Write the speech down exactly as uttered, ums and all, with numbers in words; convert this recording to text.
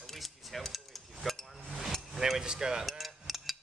A whisk is helpful if you've got one. And then we just go like that.